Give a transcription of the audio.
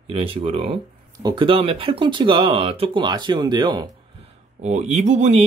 이런 식으로. 그 다음에 팔꿈치가 조금 아쉬운데요. 이 부분이